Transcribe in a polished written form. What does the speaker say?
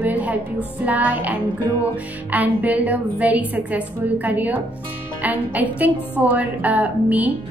Will help you fly and grow and build a very successful career. And I think for me,